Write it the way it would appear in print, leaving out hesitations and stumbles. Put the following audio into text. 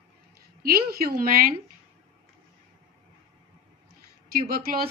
In human tuberculosis.